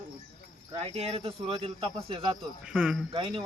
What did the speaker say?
Criteria तर सुरुवातीला तपासला जातोच. गायीने.